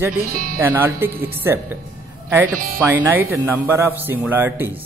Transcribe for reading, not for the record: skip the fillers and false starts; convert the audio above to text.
Z is analytic except at finite number of singularities.